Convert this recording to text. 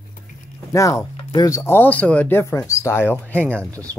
Now, there's also a different style. Hang on just